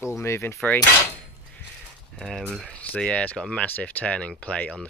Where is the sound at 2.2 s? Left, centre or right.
Centre.